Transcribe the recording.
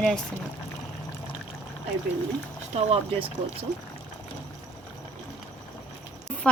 వేస్తున్నా. అయిపోయింది. Stove off చేసుకోవచ్చు.